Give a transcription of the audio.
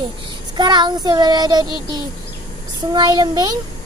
Sekarang saya berada di Sungai Lembing.